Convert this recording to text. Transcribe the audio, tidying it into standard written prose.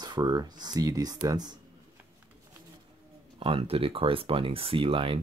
For C distance onto the corresponding C line.